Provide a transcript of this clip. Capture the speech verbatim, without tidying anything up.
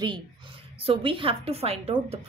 three. So we have to find out the